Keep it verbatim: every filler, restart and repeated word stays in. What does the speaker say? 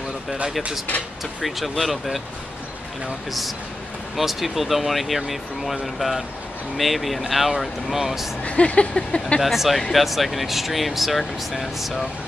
A little bit. I get to, to preach a little bit, you know, because most people don't want to hear me for more than about maybe an hour at the most. And that's like that's like an extreme circumstance. So.